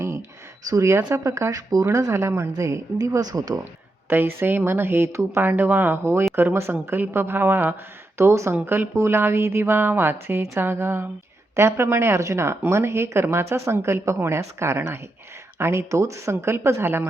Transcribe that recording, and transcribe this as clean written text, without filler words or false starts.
सूर्याचा प्रकाश पूर्ण झाला म्हणजे दिवस होतो. तैसे मन हेतू पांडवा होय कर्मसंकल्प भावा, तो संकल्पू लावी दिवा वाचे चागा. त्याप्रमाणे अर्जुना, मन हे कर्माचा संकल्प होण्यास कारण आहे आणि तोच संकल्प झाला.